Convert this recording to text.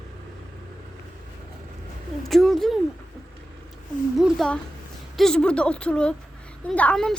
Gördüm burada, düz burada oturub. İndi anam.